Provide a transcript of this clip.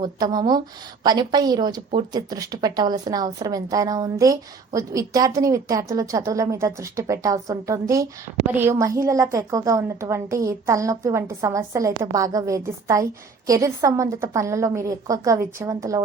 ఉత్తమము. పనిపై ఈరోజు పూర్తి దృష్టి పెట్టవలసిన అవసరం ఎంతైనా ఉంది. విద్యార్థిని విద్యార్థులు చదువుల మీద దృష్టి పెట్టాల్సి ఉంటుంది. మరియు మహిళలకు ఎక్కువగా ఉన్నటువంటి తలనొప్పి వంటి సమస్యలు అయితే బాగా వేధిస్తాయి. కెరీర్ సంబంధిత పనులలో మీరు ఎక్కువగా విజయవంతులు.